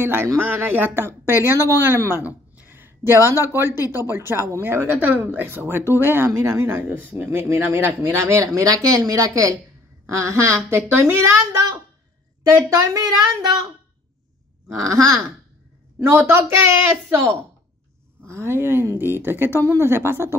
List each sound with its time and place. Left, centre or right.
0.0 s speech: right
3.8 s speech: left
4.1 s speech: right
4.8 s speech: right
8.6 s a woman's voice: right
12.6 s speech: right
14.9 s a woman's voice: right
16.0 s speech: right